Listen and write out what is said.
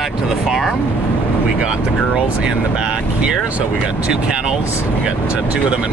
Back to the farm. We got the girls in the back here, so we got two kennels. We got two of them in